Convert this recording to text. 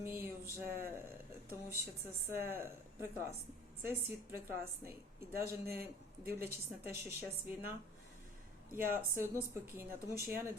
Вже, тому що це все прекрасно. Цей світ прекрасний. І навіть не дивлячись на те, що зараз війна, я все одно спокійна, тому що я не